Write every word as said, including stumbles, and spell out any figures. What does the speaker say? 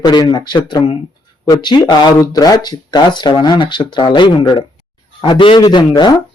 ఏర్పడిన నక్షత్రం వచ్చి ఆరుద్ర, చిత్త, శ్రవణ నక్షత్రాలై ఉండడం. అదేవిధంగా.